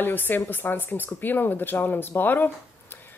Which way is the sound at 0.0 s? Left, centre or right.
Left.